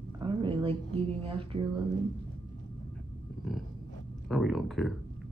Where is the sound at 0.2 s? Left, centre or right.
Centre.